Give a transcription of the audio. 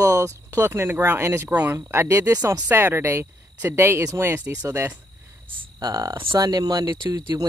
Was plucking in the ground and it's growing. I did this on Saturday. Today is Wednesday, so that's Sunday, Monday, Tuesday, Wednesday.